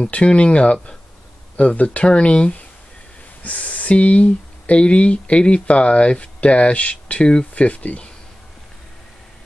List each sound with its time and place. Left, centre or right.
0.0 s speech: left